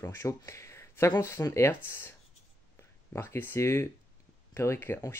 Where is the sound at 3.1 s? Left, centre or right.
Left.